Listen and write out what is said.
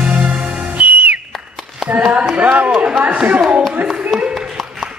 Браво! Ваші оплески.